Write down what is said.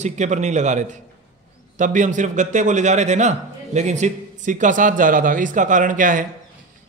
सिक्के पर नहीं लगा रहे थे, तब भी हम सिर्फ गत्ते को ले जा रहे थे ना, लेकिन सिक्का साथ जा रहा था। इसका कारण क्या है?